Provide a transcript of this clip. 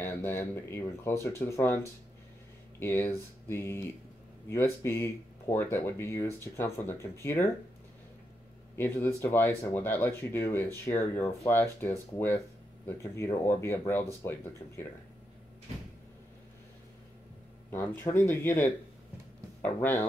And then even closer to the front is the USB port that would be used to come from the computer into this device, and what that lets you do is share your flash disk with the computer or be a braille display to the computer. Now I'm turning the unit around.